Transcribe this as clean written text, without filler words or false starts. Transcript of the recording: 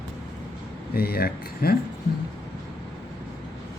এই এক, হ্যাঁ।